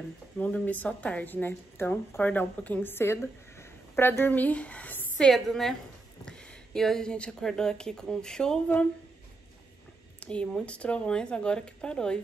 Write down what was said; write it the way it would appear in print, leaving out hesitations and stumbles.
Vão dormir só tarde, né? Então, acordar um pouquinho cedo pra dormir cedo, né? E hoje a gente acordou aqui com chuva e muitos trovões, agora que parou. E